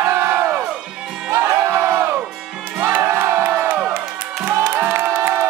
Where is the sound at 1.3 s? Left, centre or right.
Right.